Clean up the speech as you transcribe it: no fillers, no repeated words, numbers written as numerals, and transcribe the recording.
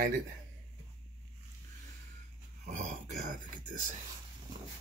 It. Oh God, look at this.